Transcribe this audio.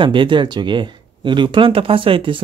Medial 쪽에. 그리고 plantar fasciitis.